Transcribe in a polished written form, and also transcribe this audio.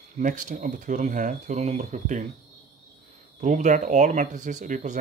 Next अब theorem है, theorem number 15, prove that all matrices represent।